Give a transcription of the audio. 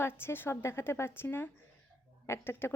আছে, সব দেখাতে পাচ্ছি না, একটা একটা।